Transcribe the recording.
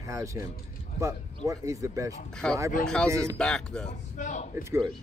Has him. But he's the best driver in the game. How's his back, though? It's good.